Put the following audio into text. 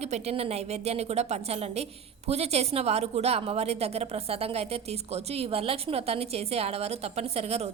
పెట్టిన నైవేద్యాన్ని కూడా పంచాలండి. పూజ చేసిన వారు కూడా అమ్మవారి దగ్గర ప్రసాదంగా అయితే తీసుకోవచ్చు. ఈ వరలక్ష్మి వ్రతాన్ని చేసే ఆడవారు తప్పనిసరిగా రోజు.